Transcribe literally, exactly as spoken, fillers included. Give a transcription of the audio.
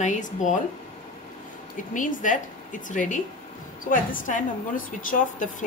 Nice ball. It means that it's ready. So at this time I'm going to switch off the flame.